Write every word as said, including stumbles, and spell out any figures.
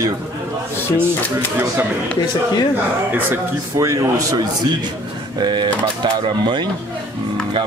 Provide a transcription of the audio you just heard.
Sim. Que sobreviveu também. Esse aqui? Esse aqui foi o suicídio. É, mataram a mãe, a